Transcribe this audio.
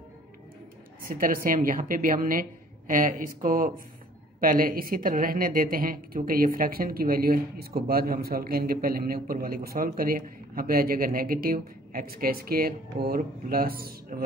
इसी तरह से हम यहाँ पे भी हमने इसको पहले इसी तरह रहने देते हैं क्योंकि ये फ्रैक्शन की वैल्यू है, इसको बाद में हम सॉल्व करेंगे। पहले हमने ऊपर वाले को सॉल्व कर दिया। यहाँ पे आ जाएगा नेगेटिव एक्स का स्क्वायर और प्लस।